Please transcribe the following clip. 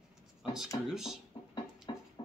Unscrews.